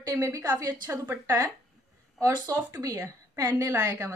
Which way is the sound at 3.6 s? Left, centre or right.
Right.